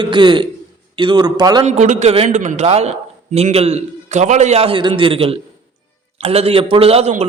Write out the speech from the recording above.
இது ஒரு பலன் கொடுக்க வேண்டும் என்றால் நீங்கள் கவலையாக இருந்தீர்கள் அல்லது எப்பொழுதாவது உங்கள்.